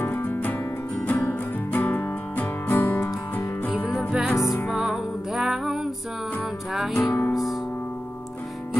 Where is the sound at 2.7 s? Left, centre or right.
Left.